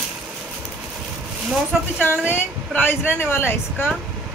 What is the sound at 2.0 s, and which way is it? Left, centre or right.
A woman's voice, left.